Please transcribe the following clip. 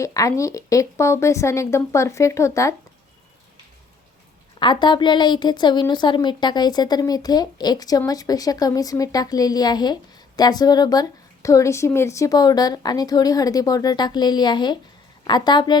आणि एक पाव बेसन एकदम परफेक्ट होतात. आता आपल्याला इथे चवीनुसार मीठ टाकायचं आहे, तर मी इथे 1 चम्मचपेक्षा कमीच मीठ टाकलेली आहे. त्याचबरोबर थोडीशी मिरची पावडर आणि थोडी हळदी पावडर टाकलेली आहे. आता आपल्याला